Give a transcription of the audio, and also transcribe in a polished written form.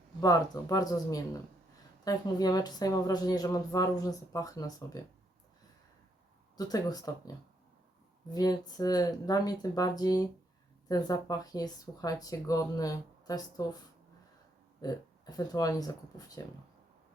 Bardzo, bardzo zmiennym. Tak jak mówiłam, ja czasami mam wrażenie, że mam dwa różne zapachy na sobie. Do tego stopnia. Więc dla mnie tym bardziej ten zapach jest, słuchajcie, godny testów, ewentualnie zakupów w ciemno.